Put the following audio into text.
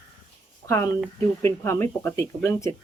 ความดูเป็นความไม่ปกติกับเรื่อง